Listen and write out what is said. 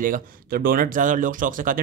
मिलेगा। तो डोनट ज़्यादा लोग शौक से खाते हैं।